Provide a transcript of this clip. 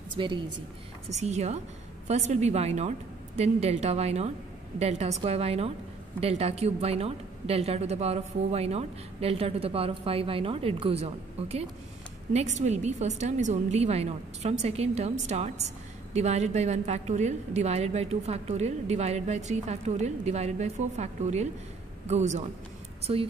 It's very easy. So see here, first will be y naught, then delta y naught, delta square y naught, delta cube y naught, delta to the power of 4 y naught, delta to the power of 5 y naught, it goes on. Okay. Next will be, first term is only y naught. From second term starts divided by 1 factorial, divided by 2 factorial, divided by 3 factorial, divided by 4 factorial, goes on. So you